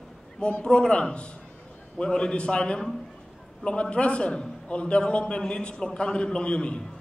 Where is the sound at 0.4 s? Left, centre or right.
Left.